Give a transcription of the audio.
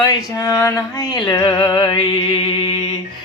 ยเชิญให้เลย